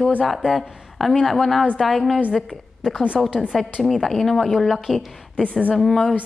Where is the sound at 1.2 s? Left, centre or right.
Centre.